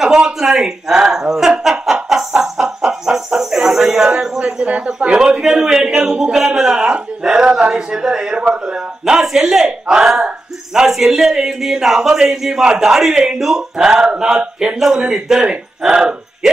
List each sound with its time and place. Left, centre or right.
0.0 s a man's voice: centre